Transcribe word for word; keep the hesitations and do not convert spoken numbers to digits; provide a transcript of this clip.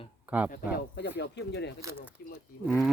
ครับครับ ก็จะก็จะเปียวพิมพ์อยู่เนี่ยก็จะเอาพิมพ์มาตี อืม